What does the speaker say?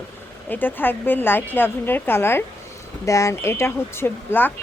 এটা থাকবে light lavender colour, দেন এটা হচ্ছে ব্ল্যাক।